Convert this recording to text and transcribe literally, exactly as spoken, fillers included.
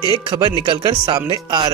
एक खबर निकलकर सामने आ रही।